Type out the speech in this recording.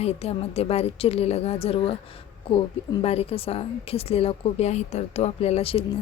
आहे त्यामध्ये बारीक चिरलेला गाजर व कोबी, बारीक असा खिसलेला कोबी आहे, तर तो आपल्याला शिजण्यास.